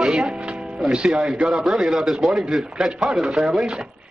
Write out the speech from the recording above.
I see I got up early enough this morning to catch part of the family.